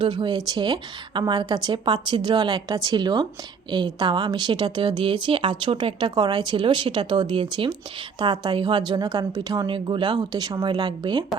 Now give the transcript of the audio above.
হয়েছে। আমার কাছে 5 ছিদ্রওয়ালা একটা ছিল এই তাওয়া, আমি সেটাতেও দিয়েছি, আর ছোট একটা কড়াই ছিল সেটাতেও দিয়েছি তাড়াতাড়ি হওয়ার জন্য, কারণ পিঠা অনেকগুলা হতে সময় লাগবে।